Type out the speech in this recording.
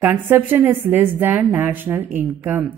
Consumption is less than national income.